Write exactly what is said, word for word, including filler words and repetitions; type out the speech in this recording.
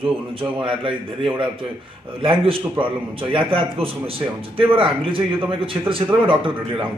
जो हुनुहुन्छ उहाँहरूलाई धेरैवटा त्यो ल्याङ्ग्वेजको प्रब्लम हुन्छ, यातायातको समस्या हुन्छ। त्यही भएर हामीले चाहिँ यो तपाईँको क्षेत्र क्षेत्रमा डक्टरहरू लिएर आउँछौँ।